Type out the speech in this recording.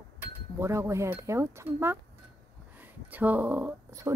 뭐라고 해야 돼요? 천막? 저 소리.